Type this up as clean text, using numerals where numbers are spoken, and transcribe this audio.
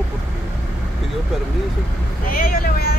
Porque pidió permiso. A ella yo le voy a